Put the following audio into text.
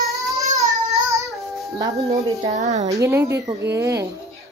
बाबू no बेटा, ये नहीं देखोगे।